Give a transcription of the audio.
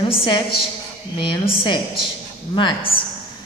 Menos 7, menos 7, mais.